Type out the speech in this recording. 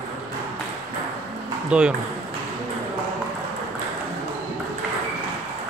Doyun.